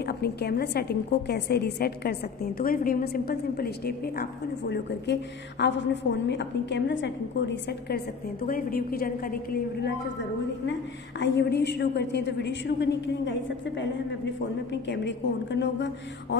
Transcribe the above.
अपनी camera setting को कैसे रीसेट कर सकते हैं। तो इस वीडियो में simple simple step है, आपको फॉलो करके आप अपने फ़ोन में अपनी कैमरा सेटिंग को रीसेट कर सकते हैं। तो गाइस वीडियो की जानकारी के लिए वीडियो लास्ट तक ज़रूर देखना। आइए वीडियो शुरू करते हैं। तो वीडियो शुरू करने के लिए गाइस सबसे पहले हमें अपने फ़ोन में अपने कैमरे को ऑन करना होगा और